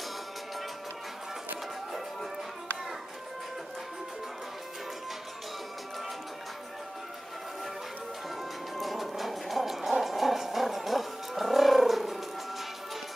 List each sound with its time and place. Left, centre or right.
8.4 s music: centre